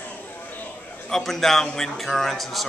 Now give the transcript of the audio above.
Up and down wind currents and so